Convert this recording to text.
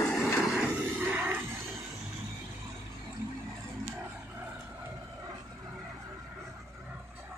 (no speech)